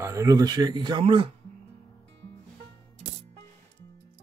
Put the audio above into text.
And another shaky camera.